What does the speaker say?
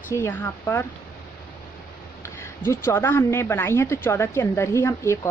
देखिए यहाँ पर जो 14 हमने बनाई है तो 14 के अंदर ही हम एक।